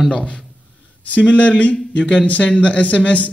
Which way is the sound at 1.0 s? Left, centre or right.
Left.